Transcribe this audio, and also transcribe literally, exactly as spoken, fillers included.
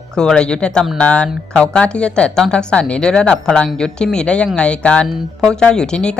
คือวรยุทธ์ในตำนาน เขากล้าที่จะแตะต้องทักษะนี้ด้วยระดับพลังยุทธที่มีได้ยังไงกัน พวกเจ้าอยู่ที่นี่